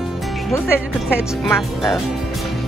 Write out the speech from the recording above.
Who said you could touch my stuff?